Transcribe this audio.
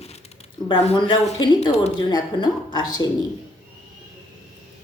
ব্রাহ্মণরা ওঠেনি তো অর্জুন এখনও আসেনি।